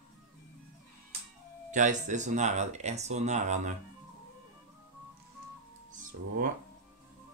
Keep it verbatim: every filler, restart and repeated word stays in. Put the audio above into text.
Guys, det är så nära, det är så nära nu. Så.